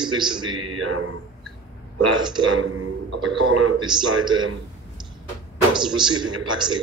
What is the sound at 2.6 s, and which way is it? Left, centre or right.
A man's voice, right.